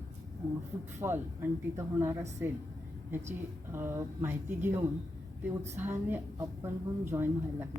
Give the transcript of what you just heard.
Footfall आणि तिथं होणारा सेल ह्याची माहिती घेऊन ते उत्साहाने आपण होऊन जॉईन व्हायला लागले.